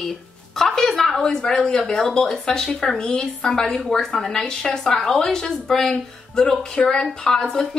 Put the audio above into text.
Coffee is not always readily available, especially for me, somebody who works on the night shift. So I always just bring little Keurig pods with me.